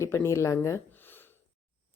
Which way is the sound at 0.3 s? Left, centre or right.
Left.